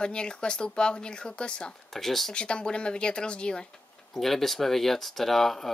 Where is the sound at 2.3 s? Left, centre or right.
Left.